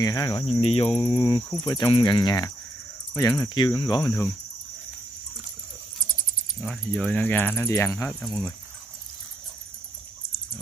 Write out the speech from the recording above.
Nghe khá rõ nhưng đi vô khúc ở trong gần nhà nó vẫn là kêu vẫn rõ bình thường. Đó thì rồi nó ra nó đi ăn hết đó mọi người.